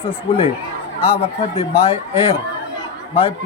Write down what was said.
સ્કૂલે આ વખતે by air, by.